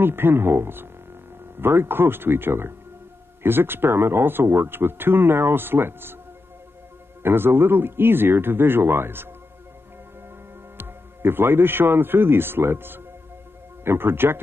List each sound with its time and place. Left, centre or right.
0.0 s speech: right
7.2 s speech: right
10.8 s speech: right